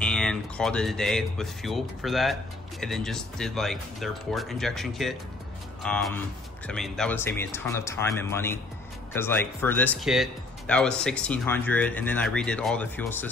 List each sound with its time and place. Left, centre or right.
0.0 s speech: centre